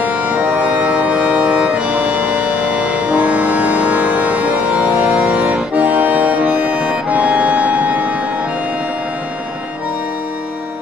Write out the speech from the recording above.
(no speech)